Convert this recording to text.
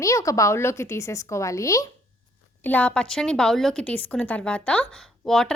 ఒక బౌల్లోకి తీసేసుకోవాలి. ఇలా పచ్చడిని బౌల్లోకి తీసుకున్న తర్వాత వాటర్.